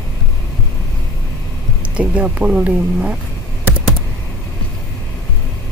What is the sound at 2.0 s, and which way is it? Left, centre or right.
Speech, centre.